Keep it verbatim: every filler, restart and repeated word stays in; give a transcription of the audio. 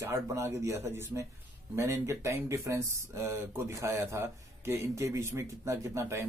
Chart बना के दिया था जिसमें मैंने इनके टाइम डिफरेंस को दिखाया था कि इनके बीच में कितना कितना टाइम।